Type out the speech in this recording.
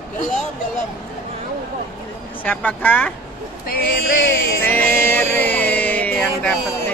Belum. Siapakah? Tere. Tere yang dapat.